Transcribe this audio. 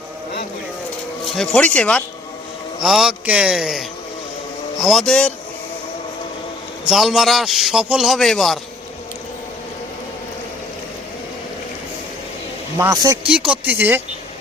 পড়িছে এবার। ওকে, আমাদের জাল মারা সফল হবে এবার। মাছে কি করতেছে?